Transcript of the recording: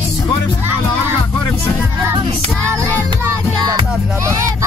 Χόρεψε όλα, Όλγα, χόρεψε. Δυνατά, δυνατά.